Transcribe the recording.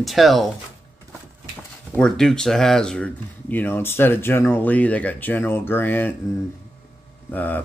Tell where Dukes of Hazzard, you know, instead of General Lee, they got General Grant and